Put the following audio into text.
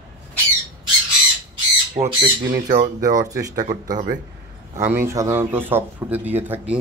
প্রত্যেক দিনই দেওয়ার চেষ্টা করতে হবে। আমি সাধারণত সফট ফুডে দিয়ে থাকি।